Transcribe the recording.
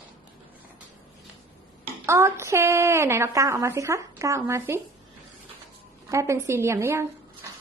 โอเค ไหนเรากางออกมาสิคะกางออกมาสิ ได้เป็นสี่เหลี่ยมหรือยัง?